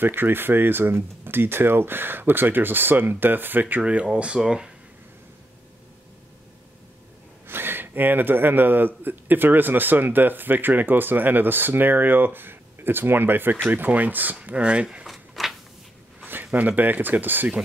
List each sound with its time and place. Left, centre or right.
0.0 s a man's voice: right
3.8 s speech: centre
7.4 s a man's voice: right; by 15.0 s centre
15.0 s a sound: centre
16.5 s a man's voice: right